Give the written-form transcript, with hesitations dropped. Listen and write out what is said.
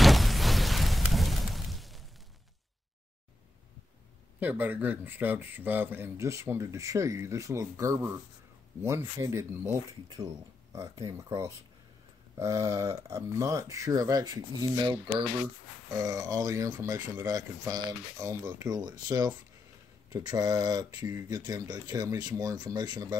Hey everybody, Greg from Strive to Survive, and just wanted to show you this little Gerber one-handed multi-tool I came across. I'm not sure. I've actually emailed Gerber all the information that I could find on the tool itself to try to get them to tell me some more information about